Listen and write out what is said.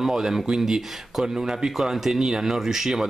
Modem, quindi con una piccola antennina non riusciremo ad